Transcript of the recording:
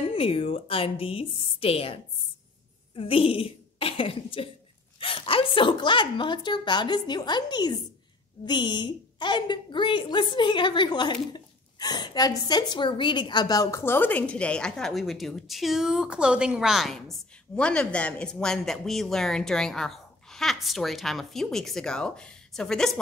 New undie stance. The end. I'm so glad Monster found his new undies. The end. Great listening, everyone. Now, since we're reading about clothing today, I thought we would do two clothing rhymes. One of them is one that we learned during our hat story time a few weeks ago. So for this one,